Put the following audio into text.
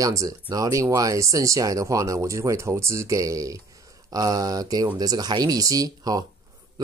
样子。然后另外剩下来的话呢，我就会投资给我们的这个海因里希，哈。